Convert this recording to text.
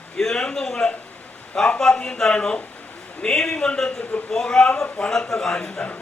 இதுல இருந்து உங்களை காப்பாத்தியும் தரணும், நீதிமன்றத்துக்கு போகாம பணத்தை வாங்கி தரணும்.